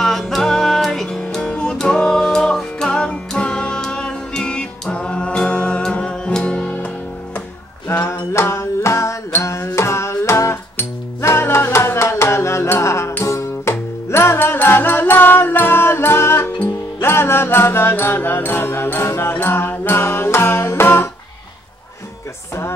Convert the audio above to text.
Sana'y puno kang kalipay. La la la la la la la la la la la la la la la la la la la la la la la la la la la la la la la la la.